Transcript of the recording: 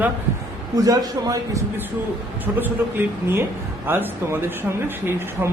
পূজার সময় কিছু কিছু ছোট ছোট ক্লিপ নিয়ে আজ তোমাদের সঙ্গে সেই।